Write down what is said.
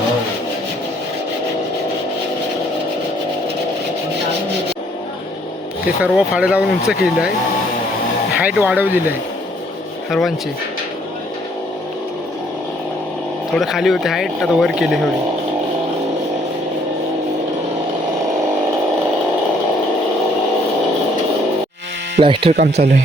ते सर्व फाळे लावून उंच केलं आहे, हाईट वाढवलेली आहे सर्वांची. थोडं खाली होते हाईट, आता वर केली थोडी. प्लॅस्टर काम चालू आहे.